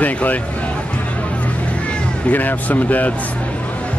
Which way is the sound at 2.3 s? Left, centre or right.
Left.